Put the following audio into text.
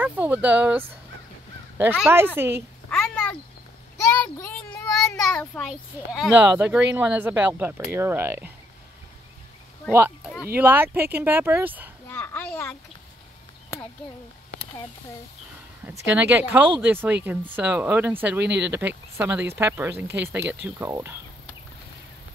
Careful with those. They're spicy. The green one is spicy. No, the green one is a bell pepper. You're right. What? You like picking peppers? Yeah, I like picking peppers. It's going to get cold this weekend, so Odin said we needed to pick some of these peppers in case they get too cold.